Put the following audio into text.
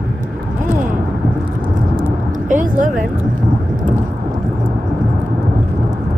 It is lemon.